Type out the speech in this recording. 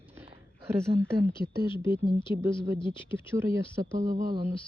Хризантемки теж бідненькі, без водички. Вчора я все поливала, але.